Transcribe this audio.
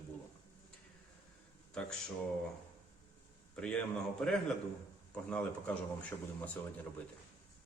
Було. Так що приємного перегляду. Погнали, покажу вам, що будемо сьогодні робити.